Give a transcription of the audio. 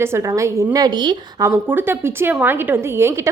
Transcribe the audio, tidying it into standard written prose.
சொல்றாங்க, என்னடி அவன் கொடுத்த பிச்சையை வாங்கிட்டு வந்து என்கிட்ட